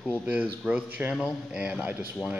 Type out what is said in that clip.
PoolBiz Growth Channel, and I just wanted